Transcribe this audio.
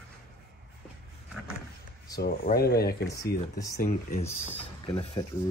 So right away I can see that this thing is gonna fit.